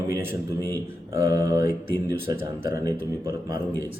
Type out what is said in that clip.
Combination तुम्ही एक 3 दिवसाच्या अंतराने तुम्ही परत मारून घ्यायचं.